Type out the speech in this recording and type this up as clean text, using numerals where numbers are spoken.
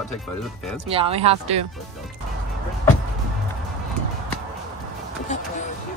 Take photos with the fans? Yeah, we have to.